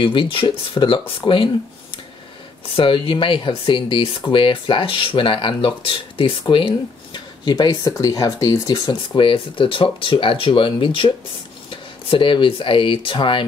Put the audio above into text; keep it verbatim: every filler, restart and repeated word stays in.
Widgets for the lock screen. So you may have seen the square flash when I unlocked the screen. You basically have these different squares at the top to add your own widgets. So there is a time.